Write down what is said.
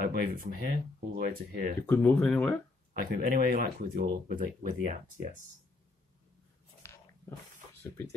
I move it from here all the way to here. You could move anywhere? I can move anywhere you like with the ant, yes. Oh, c'est.